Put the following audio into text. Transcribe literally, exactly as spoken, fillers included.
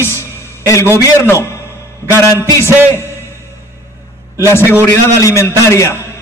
El gobierno garantice la seguridad alimentaria.